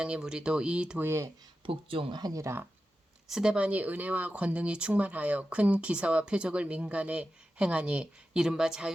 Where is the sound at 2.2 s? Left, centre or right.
Right.